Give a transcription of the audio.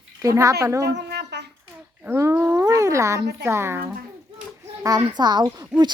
กินฮะปะลุง งามๆไป โอ้ยหลานสาว หลานสาวอุ้ย